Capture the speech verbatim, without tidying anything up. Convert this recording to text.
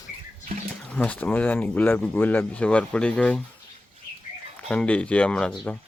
મસ્ત મજાની ગુલાબી ગુલાબી સવાર પડી ગઈ. ઠંડી છે હમણાં તો.